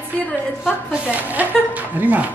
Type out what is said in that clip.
تصير تفقفقه. ريما.